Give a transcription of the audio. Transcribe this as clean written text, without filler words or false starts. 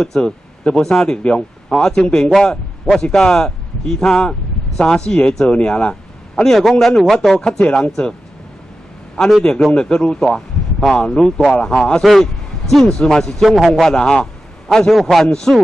做，就无啥力量。吼，啊，前边我是佮其他三四个做尔啦。啊，你若讲咱有法度较济人做，按呢力量就阁愈大，吼，愈大啦，吼。啊，所以禁食嘛是一种方法啦，吼。啊，像凡事。